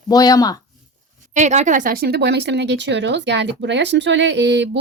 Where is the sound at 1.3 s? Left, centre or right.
Right.